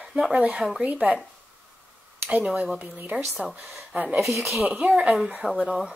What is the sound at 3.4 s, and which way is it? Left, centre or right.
Speech, centre.